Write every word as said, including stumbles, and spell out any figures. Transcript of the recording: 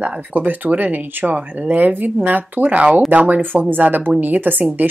Cobertura, gente, ó, leve, natural, dá uma uniformizada bonita, assim, deixa.